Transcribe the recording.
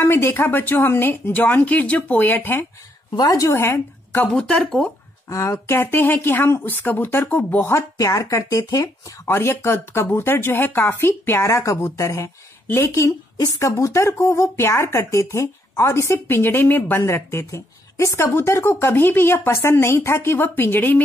में देखा बच्चों हमने, जॉन कीट्स जो पोएट है वह जो है कबूतर को कहते हैं कि हम उस कबूतर को बहुत प्यार करते थे और यह कबूतर जो है काफी प्यारा कबूतर है, लेकिन इस कबूतर को वो प्यार करते थे और इसे पिंजड़े में बंद रखते थे। इस कबूतर को कभी भी यह पसंद नहीं था कि वह पिंजड़े में।